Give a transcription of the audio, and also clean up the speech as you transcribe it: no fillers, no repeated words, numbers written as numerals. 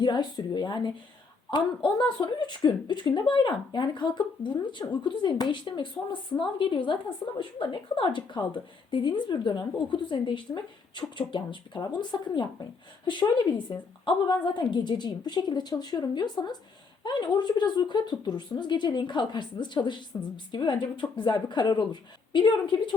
Bir ay sürüyor. Yani ondan sonra 3 gün. 3 günde bayram. Yani kalkıp bunun için uyku düzeni değiştirmek, sonra sınav geliyor. Zaten sınava şurada ne kadarcık kaldı dediğiniz bir dönemde uyku düzeni değiştirmek çok çok yanlış bir karar. Bunu sakın yapmayın. Ha şöyle biriyseniz, ama ben zaten gececiyim, bu şekilde çalışıyorum diyorsanız yani orucu biraz uykuya tutturursunuz. Geceleyin kalkarsınız, çalışırsınız mis gibi. Bence bu çok güzel bir karar olur. Biliyorum ki birçok